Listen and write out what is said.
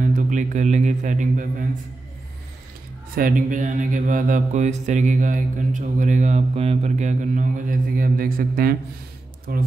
तो क्लिक कर लेंगे सेटिंग पे। फ्रेंड्स, सेटिंग पे जाने के बाद आपको इस तरीके का आइकन शो करेगा। आपको यहाँ पर क्या करना होगा, जैसे कि आप देख सकते हैं थोड़ा।